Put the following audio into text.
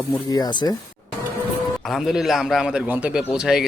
মুরগি আছে। আলহামদুলিল্লাহ, আমরা আমাদের গন্তব্যে পৌঁছায়।